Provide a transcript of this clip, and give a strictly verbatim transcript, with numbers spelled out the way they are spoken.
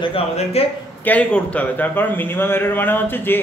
সেটাকে আমাদেরকে ক্যারি করতে হবে। তার কারণ মিনিমাম এরর মানে হচ্ছে যে।